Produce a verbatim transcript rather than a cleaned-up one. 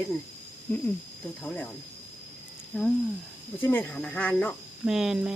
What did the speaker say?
อืม ตัวเถาแล้ว ๆอ๋อ บ่ใช่แม่นหาอาหารเนาะ แม่นแม่น.